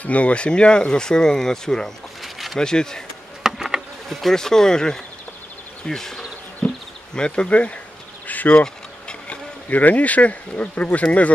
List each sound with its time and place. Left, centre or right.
0.0 s speech: left
2.2 s a sound: centre
2.6 s speech: centre
3.4 s speech: centre
6.6 s insect: centre
7.2 s speech: centre